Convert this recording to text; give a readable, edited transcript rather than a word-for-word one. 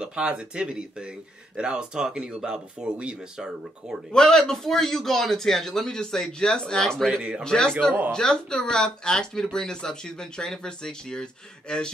The positivity thing that I was talking to you about before we even started recording. Wait, wait, before you go on a tangent, let me just say, Jess asked me to, I'm ready to go off. Jess the ref asked me to bring this up. She's been training for 6 years, and she